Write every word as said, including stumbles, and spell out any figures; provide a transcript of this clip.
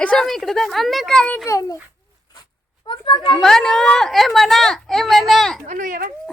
शमी इकडे दाख. मम्मी करी दिले. मनु, ए मना, ए मना.